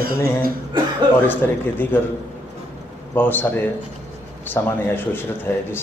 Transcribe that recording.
महफिलें हैं और इस तरह के दीगर बहुत सारे सामान ऐशो इशरत है जिस।